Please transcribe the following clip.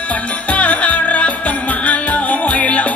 ปันตารักต้องมาลอยล